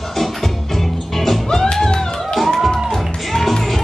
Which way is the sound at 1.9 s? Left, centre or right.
Left.